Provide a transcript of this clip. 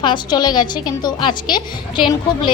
Fast চলে গেছে, কিন্তু আজকে ট্রেন খুব।